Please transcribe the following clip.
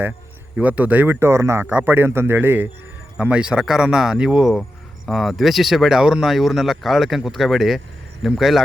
ಇವತ್ತು ದಯವಿಟ್ಟು ಅವ್ರನ್ನ ಕಾಪಾಡಿ ಅಂತಂದೇಳಿ ನಮ್ಮ ಈ ಸರ್ಕಾರನ ನೀವು ದ್ವೇಷಿಸಬೇಡಿ, ಅವ್ರನ್ನ ಇವ್ರನ್ನೆಲ್ಲ ಕಾಳ್ಕೊಂಡು ಕುತ್ಕೋಬೇಡಿ. ನಿಮ್ಮ ಕೈಲಿ.